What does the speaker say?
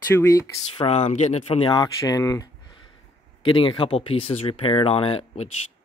2 weeks from getting it from the auction, getting a couple pieces repaired on it, which